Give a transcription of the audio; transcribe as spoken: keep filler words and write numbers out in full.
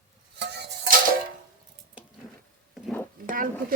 ডাল ফুটে।